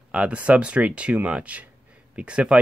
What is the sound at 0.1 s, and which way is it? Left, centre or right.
Speech, right.